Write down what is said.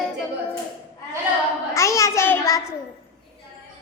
અહીંયા છે બાથરૂમ.